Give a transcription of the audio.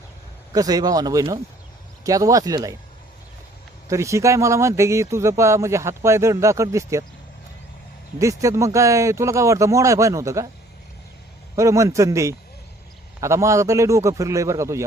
कसं आहे भावानं बहिण, की आता वाचलेलं आहे, तर ही काय मला म्हणते की तुझं म्हणजे हातपाय दंड दाखट दिसतात दिसतात, मग काय तुला काय वाटतं मोडाय पाहिजे नव्हतं का? अरे मन चंदे, आता माझं तर लय डोकं फिरलंय बरं का तुझ्या.